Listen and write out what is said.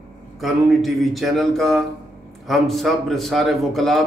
कानूनी TV channel का। हम सब सारे वकला।